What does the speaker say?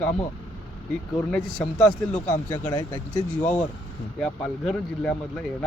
कामं ही करण्याची क्षमता असलेले लोक आमच्याकडे आहेत. त्यांच्या जीवावर या पालघर जिल्ह्यामधला येणार.